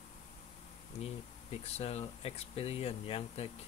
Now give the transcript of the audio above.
Ini Pixel Experience yang